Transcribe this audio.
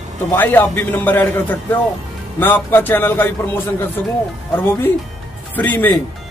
तो भाई आप भी नंबर ऐड कर सकते हो, मैं आपका चैनल का भी प्रमोशन कर सकूं और वो भी फ्री में।